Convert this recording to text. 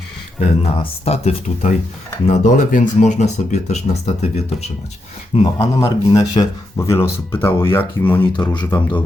na statyw tutaj na dole, więc można sobie też na statywie to trzymać. No a na marginesie, bo wiele osób pytało, jaki monitor używam do